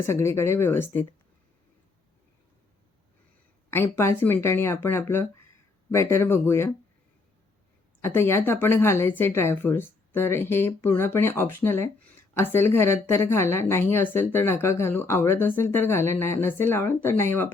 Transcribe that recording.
सगळीकडे व्यवस्थित. आणि 5 मिनिटांनी आपण आपलं बॅटर बघूया. आता यात आपण घालायचे ड्रायफ्रूट्स, तर हे पूर्णपणे ऑप्शनल आहे. असेल घरात तर घाला, नाही असेल तर नका घालू. आवडत असेल तर घाला, नाही नसेल आवडत तर नाही वापर.